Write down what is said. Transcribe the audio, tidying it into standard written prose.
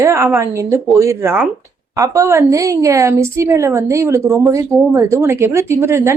அவன் அங்கிருந்து போயிடுறான். அப்ப வந்து இங்க மிஸ்டி மேல வந்து இவளுக்கு ரொம்பவே கோவம் வருது. உனக்கு எவ்வளவு திமிரு இருந்தா